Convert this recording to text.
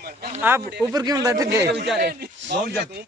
आप ऊपर क्यों लटक गए? Long jump.